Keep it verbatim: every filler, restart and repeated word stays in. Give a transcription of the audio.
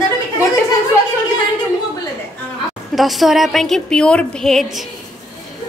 ଗୋଟେ face wash. Dussehra ପାଇଁକି pure veg.